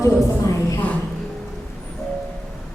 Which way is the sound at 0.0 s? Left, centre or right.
Left.